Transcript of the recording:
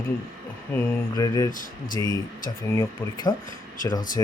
গ্রেডের যেই চাকরি নিয়োগ পরীক্ষা সেটা হচ্ছে।